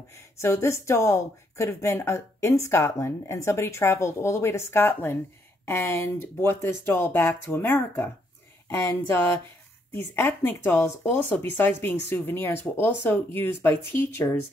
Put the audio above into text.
So this doll could have been in Scotland, and somebody traveled all the way to Scotland and brought this doll back to America. And these ethnic dolls also, besides being souvenirs, were also used by teachers.